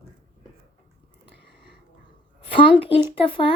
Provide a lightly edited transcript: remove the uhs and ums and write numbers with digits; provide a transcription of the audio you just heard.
Fang ilk defa.